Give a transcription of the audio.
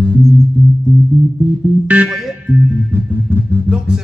Vous voyez? Donc c'est